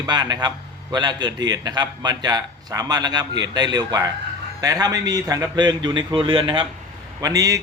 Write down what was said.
บ้านนะครับ เวลาเกิดเหตุนะครับ มันจะสามารถระงับเหตุได้เร็วกว่า แต่ถ้าไม่มีถังดับเพลิงอยู่ในครัวเรือนนะครับ วันนี้